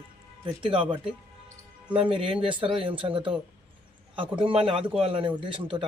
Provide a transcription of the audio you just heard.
వ్యక్తి కాబట్టి అన్న మీరు ఏం చేస్తారో ఏం సంగతో ఆ కుటుంబాన్ని ఆదుకోవాలనే ఉద్దేశంతో.